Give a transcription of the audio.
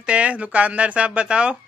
हैं दुकानदार साहब बताओ।